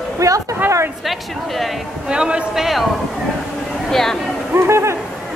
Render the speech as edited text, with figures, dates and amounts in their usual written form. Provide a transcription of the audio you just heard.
We also had our inspection today. We almost failed. Yeah.